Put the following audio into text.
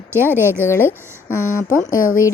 പറ്റിയ രേഖകൾ. അപ്പം വീഡിയോ.